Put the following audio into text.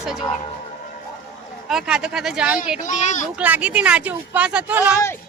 જુઓ, હવે ખાતો ખાતો જવાનું પેટું. ભૂખ લાગી હતી ને, આજે ઉપવાસ હતો ને.